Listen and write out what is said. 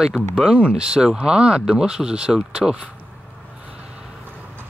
Like a bone, it's so hard, the muscles are so tough.